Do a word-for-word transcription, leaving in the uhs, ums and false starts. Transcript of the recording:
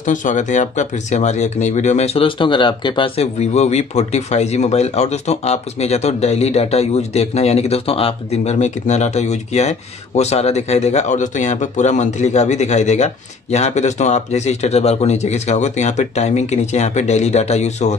दोस्तों स्वागत है आपका फिर से हमारी एक नई वीडियो में। सो दोस्तों अगर आपके पास है Vivo V forty five G mobile और दोस्तों आप उसमें जाते हो daily data use देखना, यानी कि दोस्तों आप दिन भर में कितना डाटा यूज किया है वो सारा दिखाई देगा। और दोस्तों यहाँ पर पूरा मंथली का भी दिखाई देगा। यहाँ पे दोस्तों आप जैसे स्टेटस बार को नीचे खिसकाओगे तो यहाँ पे टाइमिंग के नीचे यहाँ पे daily data use हो।